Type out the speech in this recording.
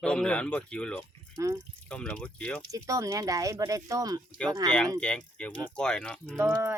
ต้มแล้วมันบ่ขิวหรอก ต้มแล้วบ่ขิว สิต้มเนี่ยใดบ่ได้ต้ม เกี่ยวแกงแกงเกี่ยวบ่ก้อยเนาะ ก้อ